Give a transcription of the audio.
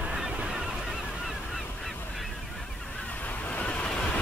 (no speech)